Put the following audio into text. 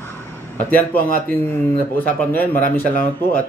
At yan po ang ating napag-usapan ngayon. Maraming salamat po at